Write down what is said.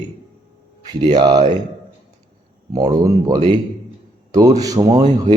ফিরে আয়। মরণ বলে, তোর সময় হয়ে।